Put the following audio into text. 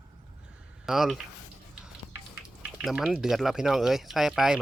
เอา น้ำมันเดือดแล้วพี่น้องเอ๋ยใส่ไป